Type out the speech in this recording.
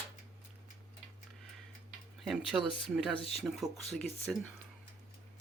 Hem çalışsın biraz, içinin kokusu gitsin.